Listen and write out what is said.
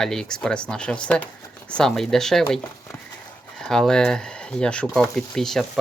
AliExpress наше все. Самий дешевий. Але я шукав під 50.